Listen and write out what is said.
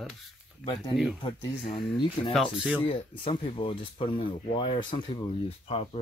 But then you put these on, and you can actually see it. Some people just put them in a wire. Some people use popper.